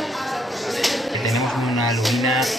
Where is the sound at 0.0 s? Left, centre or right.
Centre.